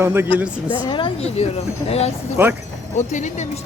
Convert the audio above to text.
Anda gelirsiniz. Ben her ay geliyorum. Her ay sizin Bak. Otelin de.